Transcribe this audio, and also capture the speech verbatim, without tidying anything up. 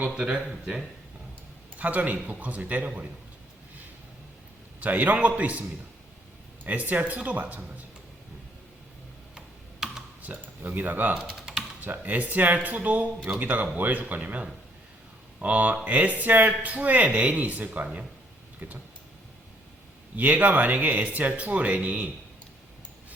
것들은 이제 어, 사전에 입구 컷을 때려버리는 거죠. 자, 이런 것도 있습니다. 에스티알 투도 마찬가지. 음. 자, 여기다가 자, 에스티알 투도 여기다가 뭐 해줄 거냐면 어, 에스티알 투의 len이 있을 거 아니에요? 그쵸? 얘가 만약에 에스티알 투 len이